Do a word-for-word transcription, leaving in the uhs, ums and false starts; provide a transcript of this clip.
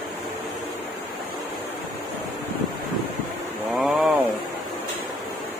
Wow.